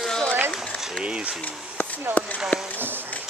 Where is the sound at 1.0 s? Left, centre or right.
Right.